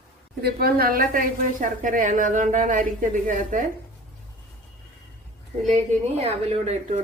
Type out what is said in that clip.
ഇതിപ്പോൾ നല്ല ടൈപ്പ് ശർക്കരയാണ്, അതുകൊണ്ടാണ് അരിച്ചെടുക്കാത്തത്. ഇതിലേക്ക് ഇനി അവലൂടെ ഇട്ട്.